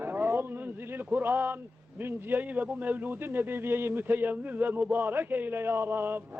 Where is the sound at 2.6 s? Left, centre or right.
Right.